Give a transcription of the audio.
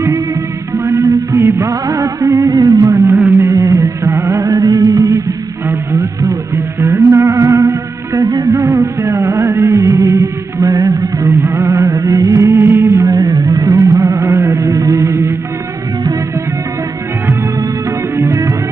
मन की बातें मन में सारी, अब तो इतना कह दो प्यारी, मैं हूँ तुम्हारी, मैं हूँ तुम्हारी।